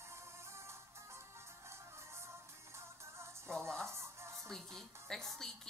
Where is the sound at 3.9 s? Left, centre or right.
Right.